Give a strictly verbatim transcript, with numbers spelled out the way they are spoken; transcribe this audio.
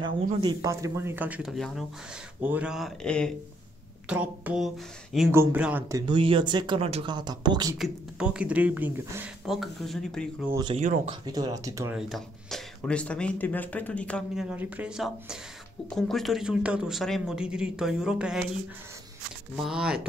Uno dei patrimoni del calcio italiano, ora è troppo ingombrante, non gli azzecca una giocata, pochi, pochi dribbling, poche occasioni pericolose. Io non ho capito la titolarità. Onestamente mi aspetto di cambi nella ripresa. Con questo risultato saremmo di diritto agli europei, ma è troppo.